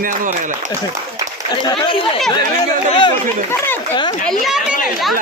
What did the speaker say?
പറയാല്ലേ? എല്ലാവരുടെയും.